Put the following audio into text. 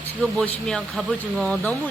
지금 보시면 갑오징어 너무